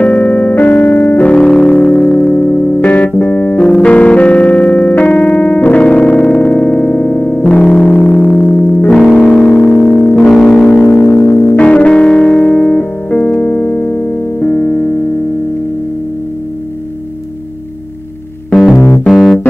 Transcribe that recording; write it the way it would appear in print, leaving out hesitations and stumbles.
(no speech)